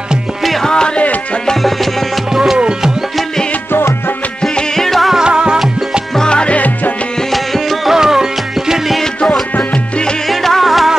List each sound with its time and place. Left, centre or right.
0.4 s music: centre
0.7 s music: centre
2.3 s music: centre
4.4 s music: centre
4.8 s music: centre
5.1 s music: centre
6.1 s music: left
6.5 s music: left
7.3 s music: centre
7.9 s music: centre
9.0 s music: centre
9.6 s music: left
10.2 s music: centre